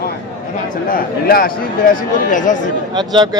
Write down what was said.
বুঝছেন না? এগুলা 80-82 করে বেচাচ্ছি। আচ্ছা।